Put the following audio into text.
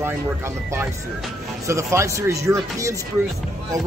Grindwork on the 5 Series. So the 5 Series European spruce over